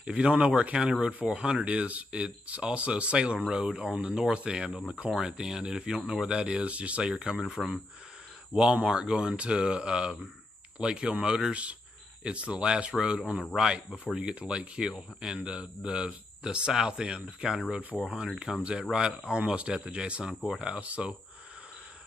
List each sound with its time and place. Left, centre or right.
0.0 s a man's voice: centre
20.3 s speech: centre
20.6 s speech: centre